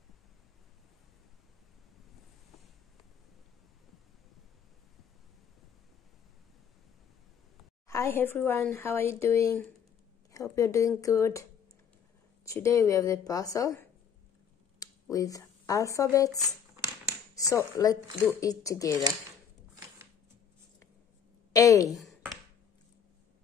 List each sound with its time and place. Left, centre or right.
7.9 s a woman's voice: centre
12.4 s a woman's voice: centre
16.3 s a sound: centre
17.4 s a woman's voice: centre
21.5 s a woman's voice: centre
21.9 s a sound: centre